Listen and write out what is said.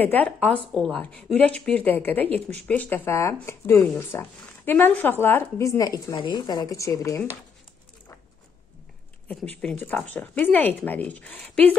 Qədər az olar? Ürək bir dəqiqədə 75 dəfə döyünürsə. Deməli, uşaqlar, biz nə etməliyik? Vərəqi çevirim. 71-ci tapşırıq. Biz nə etməliyik? Bizdə